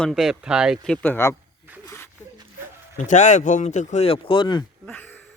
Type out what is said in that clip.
คนไปแอบถ่ายคลิปเหรอครับ ไม่ใช่ ผมจะคุยกับคุณ